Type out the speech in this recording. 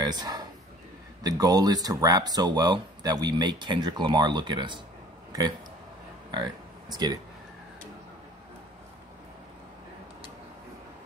Guys, the goal is to rap so well that we make Kendrick Lamar look at us. Okay? All right, let's get it.